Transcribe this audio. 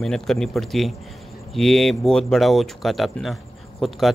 मेहनत करनी पड़ती है। ये बहुत बड़ा हो चुका था अपना खुद का।